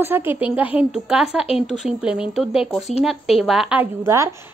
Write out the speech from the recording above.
Cosa que tengas en tu casa, en tus implementos de cocina, te va a ayudar.